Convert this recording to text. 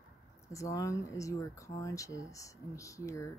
As long as you are conscious and here.